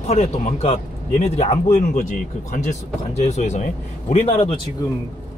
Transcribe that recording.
폭발했던, 그러니까 얘네들이 안 보이는 거지. 그 관제소에서. 우리나라도 지금.